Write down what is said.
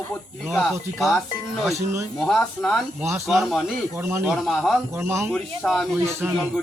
পত্রিকা বাসিন্নৈ মহাস্নান মহাস্নান কর্মণি কর্মাণি কর্মাহং কর্মাহং করিষ্যামি। করিষ্যামি।